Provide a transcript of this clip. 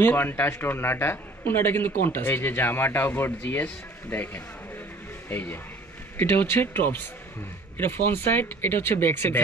Contrast ওড়নাটা, ওড়নাটা কিন্তু কন্ট্রাস্ট। এই যে জামাটাও গর্জিয়াস দেখেন, এই যে এটা হচ্ছে টপস, এটা ফ্রন্ট সাইড, এটা হচ্ছে ব্যাক সাইড।